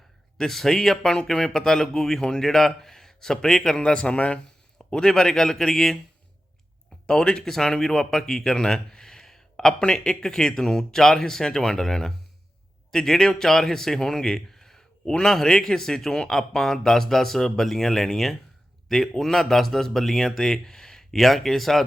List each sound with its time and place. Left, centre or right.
0.3 s a man's voice: centre; by 4.4 s left
4.9 s speech: centre
7.1 s a man's voice: centre